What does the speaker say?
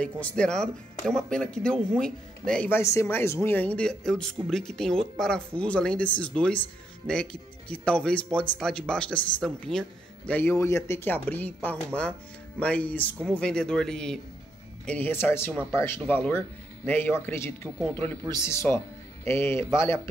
Considerado. É uma pena que deu ruim, né? E vai ser mais ruim ainda. Eu descobri que tem outro parafuso além desses dois, né? Que talvez pode estar debaixo dessas tampinhas. E aí eu ia ter que abrir para arrumar, mas como o vendedor ele ressarciu uma parte do valor, né? E eu acredito que o controle por si só vale a